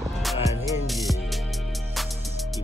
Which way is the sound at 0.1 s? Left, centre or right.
Centre.